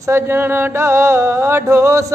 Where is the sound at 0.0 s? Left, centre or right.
Right.